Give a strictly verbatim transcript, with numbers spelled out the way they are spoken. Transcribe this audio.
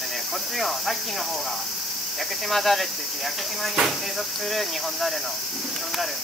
ね、こっちのさっきの方が屋久島ザルって言って、屋久島に生息する日本ザルの日本ザル。